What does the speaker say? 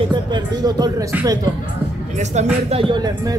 Te he perdido todo el respeto. En esta mierda yo le meto.